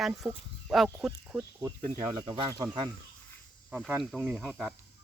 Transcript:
การฟุกเอาขุด ขุดเป็นแถวแล้วก็ว่างท่อนพันธุ์ ท่อนพันธุ์ตรงนี้เฮาตัด